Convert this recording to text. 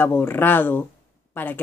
Borrado para que